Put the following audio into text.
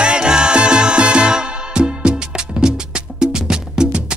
Pena.